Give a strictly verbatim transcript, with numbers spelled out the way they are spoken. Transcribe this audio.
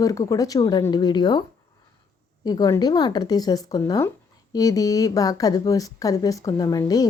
వరకు కూడా చూడండి వీడియో. ఇగోండి, వాటర్ తీసేసుకుందాం. ఇది బాగా కదిపే కదిపేసుకుందామండి.